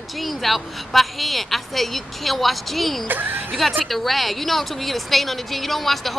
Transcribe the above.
Jeans out by hand. I said, you can't wash jeans. You gotta take the rag. You know what I'm talking, you get a stain on the jean. You don't wash the whole.